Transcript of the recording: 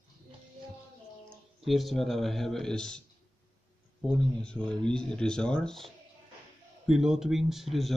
Het eerste wat we hebben is Polling Resource, Pilot Wings.